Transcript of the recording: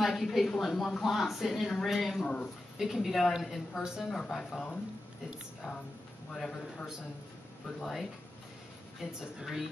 People and one client sitting in a room, or? It can be done in person or by phone. It's whatever the person would like. It's a 3.